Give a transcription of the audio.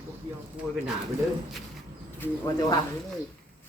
บ่เกี่ยว ป่วยไปหนาไปเลย ว่าแต่ว่า